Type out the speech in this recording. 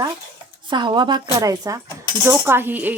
सहावा भाग करायचा. जो काही.